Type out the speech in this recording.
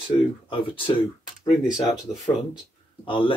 2 over 2. Bring this out to the front. Our